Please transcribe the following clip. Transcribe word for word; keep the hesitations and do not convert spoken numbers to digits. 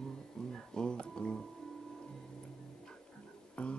Mm, mm, mm.